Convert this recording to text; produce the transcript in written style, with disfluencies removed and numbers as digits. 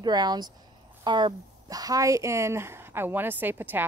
Grounds are high in, I want to say potassium.